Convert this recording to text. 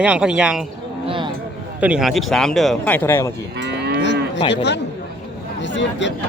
ย่างเขาสิย่าง ตัวนี้53เด้อให้เท่าไหร่เมื่อกี้ ให้ 7,000 ให้47